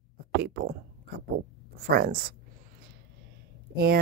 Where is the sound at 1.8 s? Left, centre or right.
Right.